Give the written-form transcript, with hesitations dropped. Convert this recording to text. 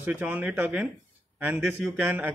Switch on it again, and this you can